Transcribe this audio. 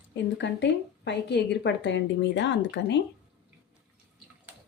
ఎందుకంటే పైకి ఎగిరి పడతాయండి మీద, అందుకని.